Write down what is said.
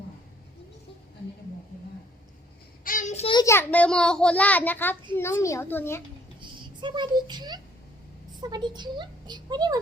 อันนี้เราบอกเลยว่า ซื้อจากเดอะมอลล์โคราชนะครับ น้องเหมียวตัวเนี้ย สวัสดีครับ สวัสดีครับวันนี้